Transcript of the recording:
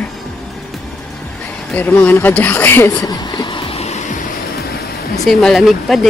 Pero mga naka-jacket. Kasi malamig pa din.